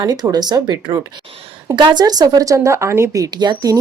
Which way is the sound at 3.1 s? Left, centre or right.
Right.